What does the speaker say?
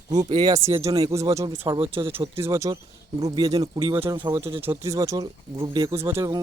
Group এ আর C এর জন্য 21 বছর, সর্বোচ্চ হচ্ছে 36 বছর। গ্রুপ বি এর জন্য 20 বছর এবং সর্বোচ্চ হচ্ছে 36 বছর। গ্রুপ ডি 21 বছর এবং